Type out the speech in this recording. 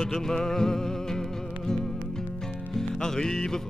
Demain arrive.